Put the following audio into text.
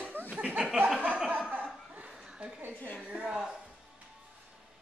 Okay, Tanner, you're up.